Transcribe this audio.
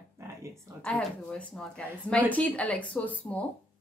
Yes, I have the worst smell, guys. My teeth are like so small.